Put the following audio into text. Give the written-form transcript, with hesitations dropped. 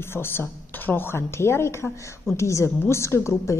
Fossa trochanterica, und diese Muskelgruppe